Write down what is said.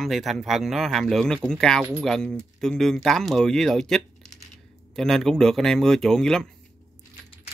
Thì thành phần nó hàm lượng nó cũng cao, cũng gần tương đương 8-10 với loại chích, cho nên cũng được anh em ưa chuộng dữ lắm.